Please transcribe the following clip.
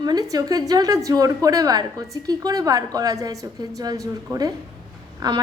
মানে চোখের জলটা জোর করে বার করছি। কী করে বার করা যায় চোখের জল জোর করে? আমার।